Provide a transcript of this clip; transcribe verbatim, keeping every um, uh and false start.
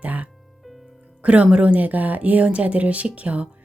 그러므로 내가 예언자들을 시켜.